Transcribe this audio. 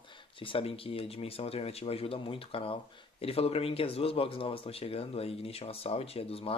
Vocês sabem que a Dimensão Alternativa ajuda muito o canal. Ele falou pra mim que as duas boxes novas estão chegando, a Ignition Assault e a dos